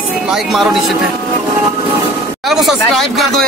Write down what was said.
Like मारो नीचे पे, चैनल को सब्सक्राइब कर दो।